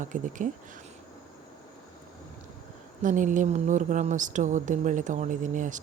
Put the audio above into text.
ಹಾಕಿದ್ದಕ್ಕೆ. ನಾನಿಲ್ಲಿ 300 ಗ್ರಾಮಷ್ಟು ಉದ್ದಿನಬೇಳೆ ತೊಗೊಂಡಿದ್ದೀನಿ ಅಷ್ಟೇ.